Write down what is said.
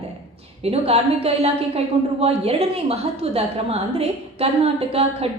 ಇನ್ನು ಕಾರ್ಮಿಕ ಇಲಾಖೆ ಕೈಗೊಂಡಿರುವ ಎರಡನೇ ಮಹತ್ವದ ಕ್ರಮ ಅಂದರೆ ಕರ್ನಾಟಕ ಖಡ್ಡ.